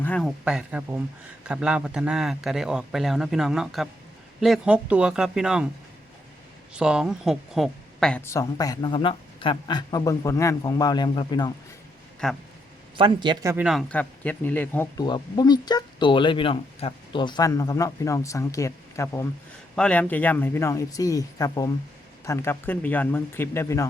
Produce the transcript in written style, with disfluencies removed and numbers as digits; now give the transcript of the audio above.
2568 ครับผมครับลาวพัฒนาก็ได้ออกไปแล้วเนาะพี่น้องเนาะครับเลข 6 ตัวครับพี่น้อง 266828เนาะครับเนาะครับอ่ะมาเบิ่งผลงานของบ่าวแหลมครับพี่น้อง ครับ ฟัน7ครับพี่น้องครับ7นี่เลข 6 ตัวบ่มีจักตัวเลยพี่น้องครับตัวฟันเนาะครับเนาะพี่น้องสังเกตครับผมบ่าวแหลมจะย้ำให้พี่น้อง FC ครับผมท่านกลับขึ้นไปย้อนเมืองคลิปได้พี่น้อง